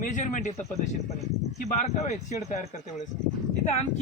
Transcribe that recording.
Measurement येतं पद्धतशीरपणे. ही बारकावे आहेत शेड तयार करते वेळेस. तिथं आणखी.